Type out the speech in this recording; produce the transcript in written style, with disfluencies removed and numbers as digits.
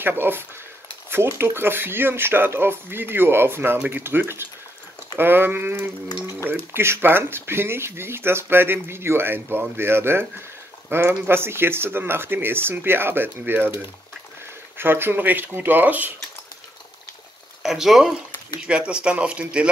Ich habe auf Fotografieren statt auf Videoaufnahme gedrückt. Gespannt bin ich, wie ich das bei dem Video einbauen werde, was ich jetzt dann nach dem Essen bearbeiten werde. Schaut schon recht gut aus. Also, ich werde das dann auf den Teller